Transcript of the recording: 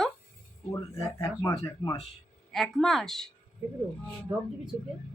ওর এক মাস, এক মাস। এক মাস? ডব দিবি চোখে।